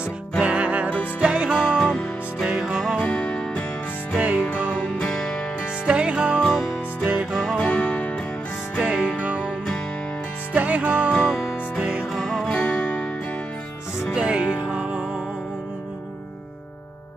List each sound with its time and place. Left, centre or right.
0.4 s music: right
1.8 s music: centre
3.0 s music: centre
4.2 s music: right
4.9 s music: centre
5.9 s music: right
6.6 s music: centre
7.5 s music: centre
8.8 s music: centre
10.5 s music: right
12.1 s music: centre
12.4 s music: centre
14.1 s music: centre